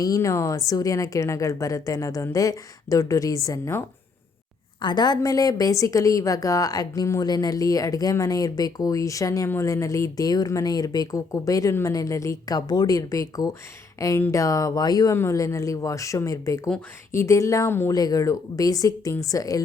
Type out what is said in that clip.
ಮೇಯ್ನು ಸೂರ್ಯನ ಕಿರಣಗಳು ಬರುತ್ತೆ ಅನ್ನೋದೊಂದೇ ದೊಡ್ಡ ರೀಸನ್ನು. ಅದಾದಮೇಲೆ ಬೇಸಿಕಲಿ ಇವಾಗ ಅಗ್ನಿ ಮೂಲೆಯಲ್ಲಿ ಅಡುಗೆ ಮನೆ ಇರಬೇಕು, ಈಶಾನ್ಯ ಮೂಲೆಯಲ್ಲಿ ದೇವ್ರ ಮನೆ ಇರಬೇಕು, ಕುಬೇರನ ಮನೆಯಲ್ಲಿ ಕಬೋರ್ಡ್ ಇರಬೇಕು ಆ್ಯಂಡ್ ವಾಯುವ್ಯ ಮೂಲೆಯಲ್ಲಿ ವಾಶ್ರೂಮ್ ಇರಬೇಕು. ಇದೆಲ್ಲ ಮೂಲೆಗಳು ಬೇಸಿಕ್ ಥಿಂಗ್ಸ್.